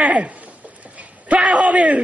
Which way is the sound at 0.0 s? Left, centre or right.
Right.